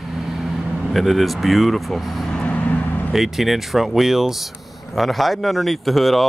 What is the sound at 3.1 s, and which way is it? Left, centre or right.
Speech, centre.